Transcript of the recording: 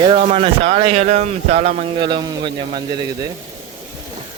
ஏராளமான சாலைகளும் சாலமங்களும் கொஞ்சம் வந்திருக்குது.